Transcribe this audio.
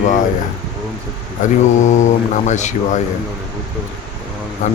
சிவாய. ஹரி ஓம் நம சிவாய.